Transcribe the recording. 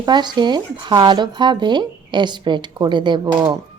পাশে ভালোভাবে স্প্রেড করে দেব।